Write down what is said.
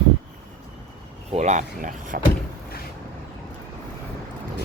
โคราชนะครับ